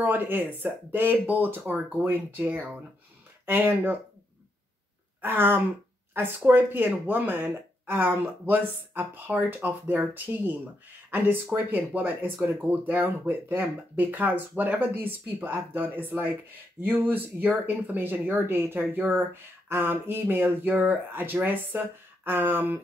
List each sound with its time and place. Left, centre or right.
0.0 s speech: right
5.2 s speech: right